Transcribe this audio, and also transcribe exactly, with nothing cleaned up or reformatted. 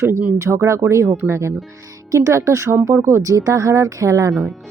ঝগড়া করেই হোক না কেন, কিন্তু একটা সম্পর্ক জেতা হারার খেলা নয়।